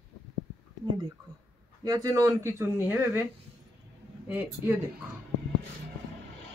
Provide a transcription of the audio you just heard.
ये देखो, ये चिनोन की चुन्नी है बेबे, ये देखो।